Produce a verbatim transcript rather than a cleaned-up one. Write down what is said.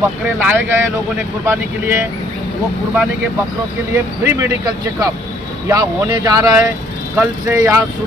बकरे लाए गए लोगों ने कुर्बानी के लिए, वो कुर्बानी के बकरों के लिए free medical checkup यहाँ होने जा रहा है। कल से यहाँ शुरू।